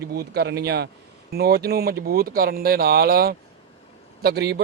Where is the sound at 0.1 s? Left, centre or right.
Right.